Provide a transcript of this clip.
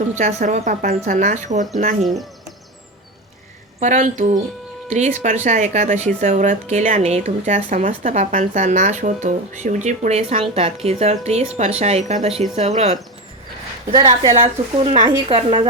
तुमच्या सर्व पापांचा नाश होत नाही, परंतु त्रिस्पर्शा एकादशीचं व्रत केल्याने तुमच्या समस्त पापांचा नाश होतो. शिवजी पुढे सांगतात की जर त्रिस्पर्शा एकादशीचं व्रत जर आपल्याला चुकून नाही करणं.